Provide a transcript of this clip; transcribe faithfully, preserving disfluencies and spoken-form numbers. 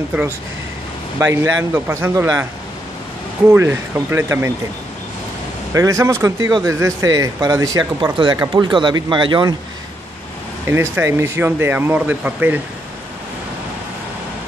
Antros, bailando, pasándola cool completamente. Regresamos contigo desde este paradisíaco puerto de Acapulco, David Magallón, en esta emisión de Amor de Papel.